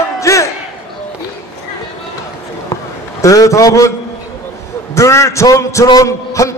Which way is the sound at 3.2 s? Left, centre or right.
Left.